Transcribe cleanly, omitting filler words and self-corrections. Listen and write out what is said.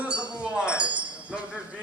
Не забувай, там, де.